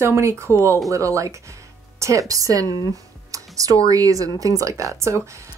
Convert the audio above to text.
So many cool little like tips and stories and things like that. So